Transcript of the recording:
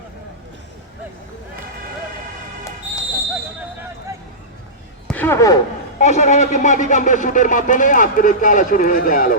শুভ অসাধারণ একটি মাটি কামড়ের শুটের মাধ্যমে আজকের এই খেলা শুরু হয়ে গেল।